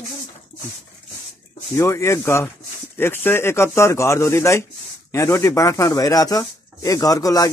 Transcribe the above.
यो एक घर 171 घर धुरीलाई यहाँ रोटी बाँडफाँड भइरहेछ। एक घरको लागि।